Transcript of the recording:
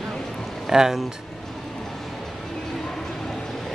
And.